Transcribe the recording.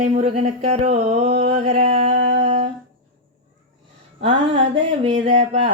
முருகனுக்கரோகரா. ஆதவித.